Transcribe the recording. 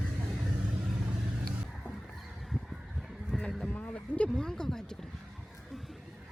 அந்த மாவை இங்கே மாங்காய் காய்ச்சிக்கிட்டு.